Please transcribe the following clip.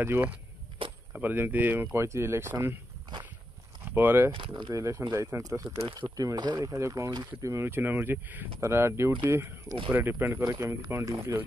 ଯିବ। ତାପରେ ଯେମିତି ମୁଁ କହିଛି, ଇଲେକ୍ସନ୍ ପରେ ଇଲେକ୍ସନ୍ ଯାଇଥାନ୍ତି ତ ସେଥିରେ ଛୁଟି ମିଳିଥାଏ। ଦେଖାଯାଉ କ'ଣ ହେଉଛି, ଛୁଟି ମିଳୁଛି ନ ମିଳୁଛି, ତାର ଡ୍ୟୁଟି ଉପରେ ଡିପେଣ୍ଡ କରେ କେମିତି କ'ଣ ଡ୍ୟୁଟି ରହୁଛି।